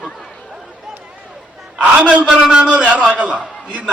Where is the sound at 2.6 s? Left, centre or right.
Right.